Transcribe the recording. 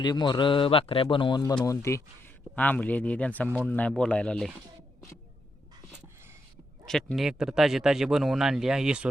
मोहरं भाकऱ्या बनवून बनवून ती आंबले ती, त्यांचा मूड नाही बोलायला लय. चटणी एक तर ताजी ताजी बनवून आणली आहे. इसू.